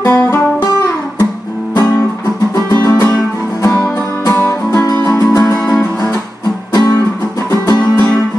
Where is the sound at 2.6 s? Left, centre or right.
Left.